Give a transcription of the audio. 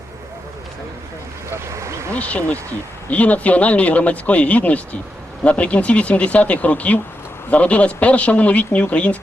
Знищеності її національної громадської гідності наприкінці 80-х років зародилась перша у новітній українській.